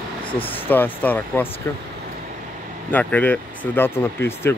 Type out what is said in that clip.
С тая стара класика. Някъде средата на 50-те.